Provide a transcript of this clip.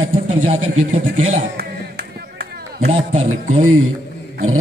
Back foot पर जाकर गेंद को धकेला, बड़ा पर कोई।